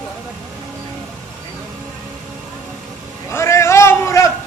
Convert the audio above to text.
अरे ओ मूरख।